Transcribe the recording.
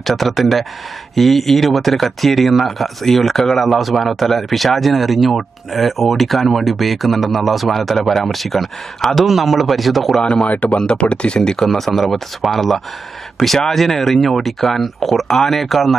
നക്ഷത്രത്തിന്റെ ഈ രൂപത്തിൽ കത്തിയെരിയുന്ന ഈ ഉൽക്കകളെ അള്ളാഹു സുബ്ഹാനഹു വതആല പിശാചിനെ എറിഞ്ഞ് ഓടിക്കാൻ വേണ്ടി ഉപയോഗിക്കുന്നുണ്ടെന്ന് അള്ളാഹു സുബ്ഹാനഹു വതആല പരാമർശിക്കുകയാണ്. അതും നമ്മൾ പരിശുദ്ധ ഖുർആനുമായിട്ട് ബന്ധപ്പെടുത്തി ചിന്തിക്കുന്ന സന്ദർഭത്തിൽ സുബ്ഹാനല്ലാഹ്, പിശാചിനെ എറിഞ്ഞ് ഓടിക്കാൻ ഖുർആനേക്കാൾ